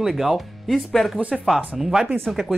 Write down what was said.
Legal e espero que você faça. Não vai pensando que é coisa